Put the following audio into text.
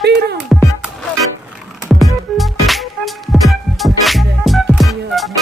Beat him.